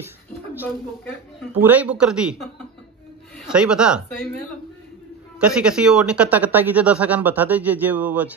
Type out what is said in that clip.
लगभग बुक है। पूरा ही बुक कर दी? सही बता। सही में लो। कसी कसी ओढ़नी कत्ता कत्ता की जे दर्शकन बता दे जे वो।